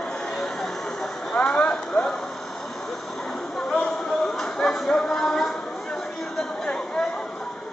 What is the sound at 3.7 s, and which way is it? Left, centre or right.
Music, centre.